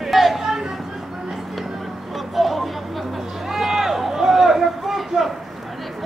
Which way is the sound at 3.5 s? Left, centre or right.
Centre.